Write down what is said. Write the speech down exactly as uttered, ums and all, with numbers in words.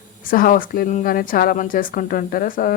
So house cleaning అనేది చాలా మంది చేసుకుంటూ ఉంటారు. సో.